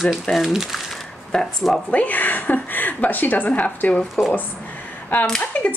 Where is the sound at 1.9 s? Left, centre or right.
Left.